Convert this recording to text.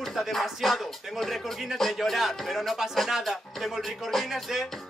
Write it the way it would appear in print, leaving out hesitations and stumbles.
Gusta demasiado, tengo el récord Guinness de llorar, pero no pasa nada, tengo el récord Guinness de.